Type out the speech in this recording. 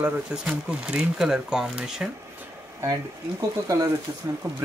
Colour వచ్చేసి మనకు green colour combination. And ఇంకొక కలర్ వచ్చేసి మనకు.